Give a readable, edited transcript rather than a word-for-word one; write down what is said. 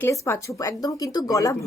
Necklace পাচ্ছ, একদম কিন্তু গলা।